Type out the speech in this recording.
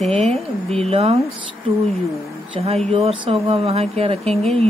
They belongs to you. जहाँ yours होगा वहाँ क्या रखेंगे?